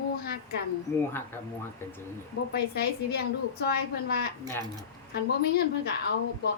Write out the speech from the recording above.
มู่ฮักกัน หมู่ฮักครับหมู่ฮักกันจริง บ่ไปไสสิเลี้ยงลูกซอยเพิ่นว่า แม่นครับ คันบ่มีเงินเพิ่นก็เอาบอก